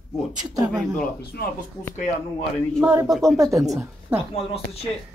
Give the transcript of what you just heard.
Bun. Ce treabă mea? La personal, a spus că ea nu are nicio Nu are competență. Bun. Da. Acum, dumneavoastră, ce